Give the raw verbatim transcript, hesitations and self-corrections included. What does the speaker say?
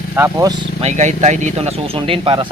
Tapos, may guide tayo dito na susundin para sa